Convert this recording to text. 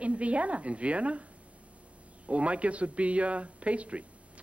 In Vienna. In Vienna? Well, my guess would be pastry.